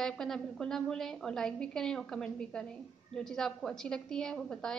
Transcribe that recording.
Subscribe करना बिल्कुल ना भूलें और लाइक भी करें और कमेंट भी करें। जो चीज़ आपको अच्छी लगती है वो बताएं।